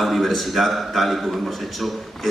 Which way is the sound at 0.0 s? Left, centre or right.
Centre.